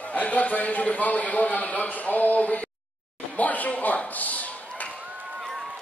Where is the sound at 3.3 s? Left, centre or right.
Left.